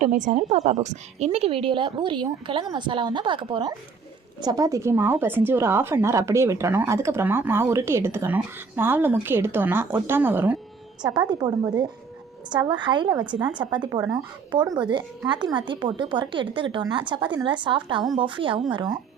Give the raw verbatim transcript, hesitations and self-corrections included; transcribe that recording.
To my channel Pappa books. இன்றைக்கி வீடியோவில் பூரியும் கிழங்கு மசாலாவும் தான் பார்க்க போகிறோம். சப்பாத்திக்கு மாவு பிசைஞ்சு ஒரு of an hour அப்படியே விட்டுறணும். அதுக்கப்புறமா மாவு உருட்டி எடுத்துக்கணும். மாவில் முக்கி எடுத்தோன்னா ஒட்டாமல் வரும். சப்பாத்தி போடும்போது ஸ்டவ்வை ஹையில் வச்சு தான் சப்பாத்தி போடணும். போடும்போது மாற்றி மாற்றி போட்டு புரட்டி எடுத்துக்கிட்டோன்னா சப்பாத்தி நல்லா சாஃப்டாகவும் பஃபியாகவும் வரும்.